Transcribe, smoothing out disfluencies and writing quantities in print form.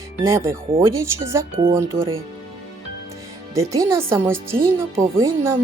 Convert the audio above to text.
Не виходячи за контури. Дитина самостійно повинна